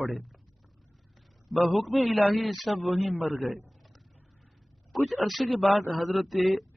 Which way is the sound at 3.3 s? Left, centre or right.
Right.